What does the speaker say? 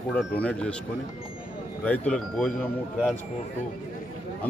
కూడా డొనేట్ చేసుకొని రైతులకు భోజనము, ట్రాన్స్పోర్టు.